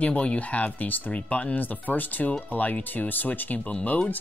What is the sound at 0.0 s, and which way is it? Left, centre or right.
Speech, left.